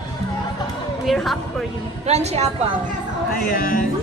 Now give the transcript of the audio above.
We're happy for you. Crunchy apple. Ayan.